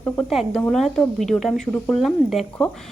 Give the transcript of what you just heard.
করতে একদম হলো না। তো ভিডিওটা আমি শুরু করলাম, দেখো।